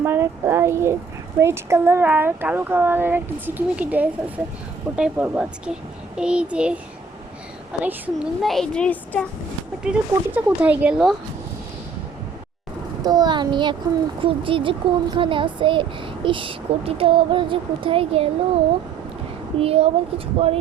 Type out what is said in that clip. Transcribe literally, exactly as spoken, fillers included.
আমার একটা ইয়ে রেড কালার আর কালো কালারের একটা ঝিকিমিকি ড্রেস আছে, ওটাই পরবো আজকে। এই যে অনেক সুন্দর না এই ড্রেসটা, বাট এটা কোটিটা কোথায় গেল? তো আমি এখন খুঁজছি যে কোনখানে আছে। ইস, কোটিটাও আবার যে কোথায় গেল। রিও আবার কিছু করে।